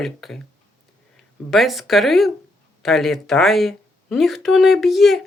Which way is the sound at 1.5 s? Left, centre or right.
Centre.